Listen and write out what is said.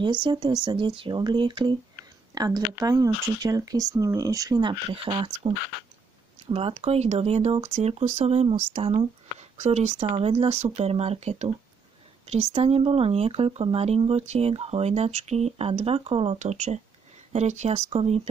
10:00 sa deti obliekli a dve pani učiteľky s nimi išli na prechádzku. Vladko ich doviedol k cirkusovému stanu, ktorý stál vedľa supermarketu. Pri stane bolo niekoľko maringotiek, hojdačky a dva kolotoče, retiazkový.